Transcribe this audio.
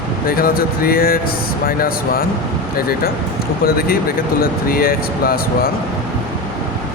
তো এখানে হচ্ছে 3x - 1, এই যেটা উপরে দেখি ব্রেকেট তুলে 3x + 1।